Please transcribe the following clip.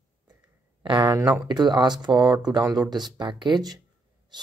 And now it will ask for to download this package.